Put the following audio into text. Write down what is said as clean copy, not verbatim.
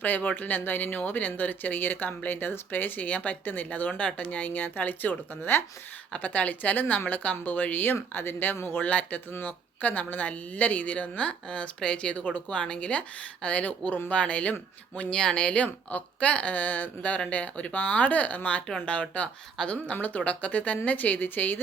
Spray ബോട്ടിലിന് എന്തോ അതിന് നോബിന് എന്തോ ഒരു ചെറിയൊരു കംപ്ലൈൻറ്റ്, അത് സ്പ്രേ ചെയ്യാൻ പറ്റുന്നില്ല. അതുകൊണ്ടാട്ടോ ഞാൻ ഇങ്ങനെ തളിച്ച് കൊടുക്കുന്നത്. അപ്പോൾ തളിച്ചാലും നമ്മൾ കമ്പ് വഴിയും അതിന്റെ മുകളിലറ്റത്തു നിന്നൊക്കെ നമ്മൾ നല്ല രീതിയിലൊന്ന് സ്പ്രേ ചെയ്ത് കൊടുക്കുകയാണെങ്കിൽ, അതായത് ഉറുമ്പാണേലും മുഞ്ഞാണേലും ഒക്കെ എന്താ പറയണ്ടേ, ഒരുപാട് മാറ്റം ഉണ്ടാവും കേട്ടോ. അതും നമ്മൾ തുടക്കത്തിൽ തന്നെ ചെയ്ത് ചെയ്ത്.